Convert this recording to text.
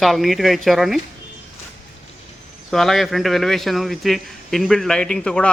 చాలా నీట్గా ఇచ్చారని. సో అలాగే front elevation with inbuilt లైటింగ్తో కూడా.